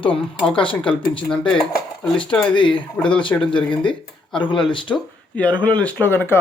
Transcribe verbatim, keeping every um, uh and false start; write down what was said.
అవకాశం కల్పించింది. అంటే లిస్ట్ అనేది విడుదల చేయడం జరిగింది, అర్హుల లిస్టు. ఈ అర్హుల లిస్టులో కనుక.